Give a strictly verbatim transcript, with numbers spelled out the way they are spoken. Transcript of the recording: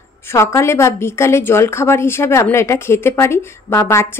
সকালে বা বিকালে জলখাবার হিসাবে আমরা এটা খেতে পারি বা বাচ্চা।